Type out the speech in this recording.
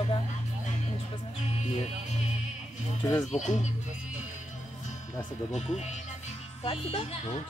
Yoga. Niečo poznáš? Nie. Čiže z boku? Dá sa do boku? Tak iba? No.